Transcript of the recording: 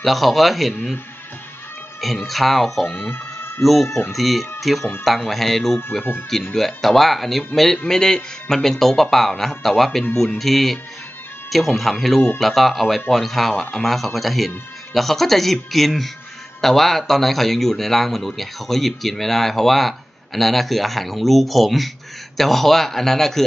แล้วเขาก็เห็นข้าวของลูกผมที่ผมตั้งไว้ให้ลูกไว้ผมกินด้วยแต่ว่าอันนี้ไม่ได้มันเป็นโต๊ะเปล่าๆนะแต่ว่าเป็นบุญที่ผมทำให้ลูกแล้วก็เอาไว้ป้อนข้าวอ่ะอาม่าเขาก็จะเห็นแล้วเขาก็จะหยิบกิน แต่ว่าตอนนั้นเขายังอยู่ในร่างมนุษย์ไงเขาก็หยิบกินไม่ได้เพราะว่าอันนั้นนะคืออาหารของลูกผม จะบอกว่าอันนั้นนะคือ